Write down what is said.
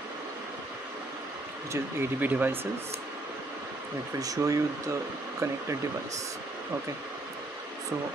which is ADB devices. It will show you the connected device. Okay, so